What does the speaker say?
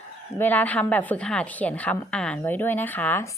เวลาทำแบบฝึกหัดเขียนคำอ่านไว้ด้วยนะคะ